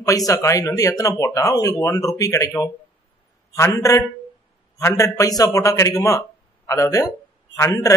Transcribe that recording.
பைசா coin வந்து எத்தனை போட்டா உங்களுக்கு 1 ருபி கிடைக்கும்? 100 பைசா போட்டா கிடைக்குமா? அதாவது 100.